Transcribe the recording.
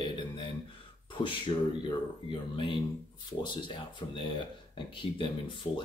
And then push your main forces out from there and keep them in full.